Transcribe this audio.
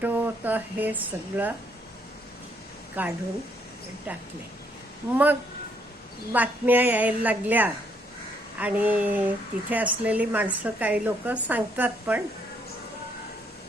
तर हे सगळं काढून टाकले. मग बातम्या यायला लागल्या आणि तिथे असलेली माणसं, काही लोक सांगतात पण.